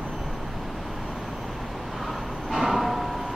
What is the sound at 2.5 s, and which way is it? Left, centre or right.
Music, centre.